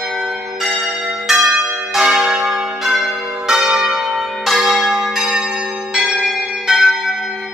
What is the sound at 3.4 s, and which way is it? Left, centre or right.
Church bell, centre.